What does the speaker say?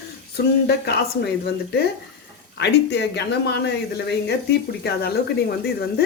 சுண்ட காசணும். இது வந்துட்டு அடி கனமான இதில் வைங்க, தீ பிடிக்காத அளவுக்கு நீங்கள் வந்து இது வந்து.